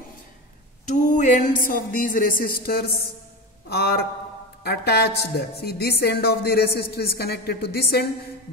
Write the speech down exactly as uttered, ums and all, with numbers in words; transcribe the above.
Two ends of these resistors are attached. See, this end of the resistor is connected to this end.